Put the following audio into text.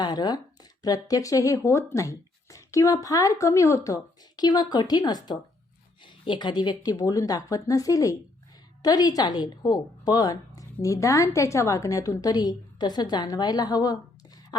कारण प्रत्यक्ष हे होत नाही किंवा फार कमी होतं किंवा कठीण असतं. एखादी व्यक्ती बोलून दाखवत नसेलही तरी चालेल हो, पण निदान त्याच्या वागण्यातून तरी तसं जाणवायला हवं.